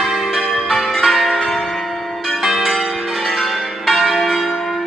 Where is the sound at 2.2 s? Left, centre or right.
Centre.